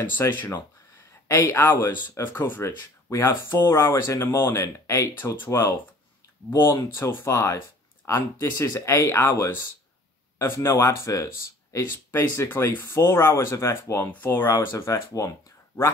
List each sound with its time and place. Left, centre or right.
0.2 s speech: left
7.0 s speech: left
12.1 s speech: left
14.1 s speech: left